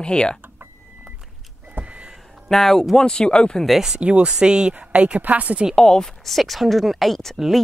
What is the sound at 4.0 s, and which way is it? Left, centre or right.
Speech, right.